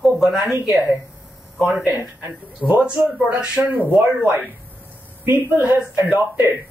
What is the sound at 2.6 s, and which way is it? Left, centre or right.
Speech, centre.